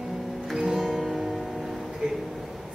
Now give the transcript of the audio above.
Okay.